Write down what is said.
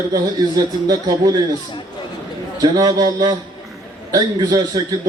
Dergahı izzetinde kabul eylesin. Cenab-ı Allah en güzel şekilde.